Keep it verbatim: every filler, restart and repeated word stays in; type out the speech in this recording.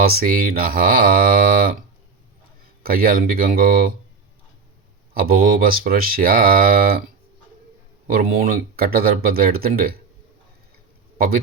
ஆசீனஹா. கையை அலம்பிக்கங்கோ. அபோபஸ்பிரஷ்யா. ஒரு மூணு கட்டை தர்ப்பத்தை எடுத்துட்டு. பவி.